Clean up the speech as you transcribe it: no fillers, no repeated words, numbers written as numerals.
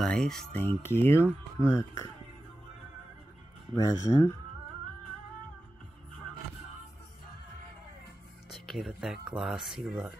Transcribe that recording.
Nice, thank you. Look, resin to give it that glossy look.